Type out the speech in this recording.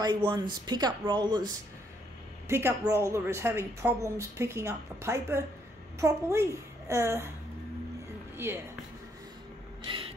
A1's pickup roller is having problems picking up the paper properly. Yeah.